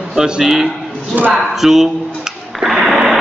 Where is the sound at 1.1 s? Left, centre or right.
Right.